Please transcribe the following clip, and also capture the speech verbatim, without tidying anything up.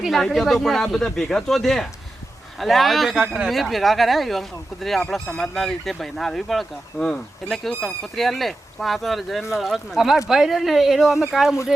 નહીં કહેતો, પણ આ બધા ભેગા ચો થયા? અલ્યા, મેં ભેગા કર્યા. યુવાન કંકુતરી આપણા સમાજના રીતે ભાઈના આવી પડે કે. હમ. એટલે કીધું કંકોત્રી આલ લે, પણ આ તો જઈને લડાવત મને. અમાર ભાઈ રહ્યો ને એનો અમે કાળો મોઢે.